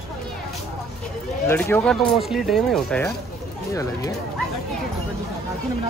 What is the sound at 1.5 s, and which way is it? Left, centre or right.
Speech, centre.